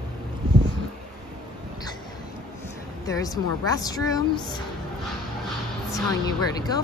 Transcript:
There's more restrooms. It's telling you where to go